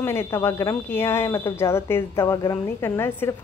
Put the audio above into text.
मैंने तवा गरम किया है, मतलब ज़्यादा तेज़ तवा गरम नहीं करना है, सिर्फ।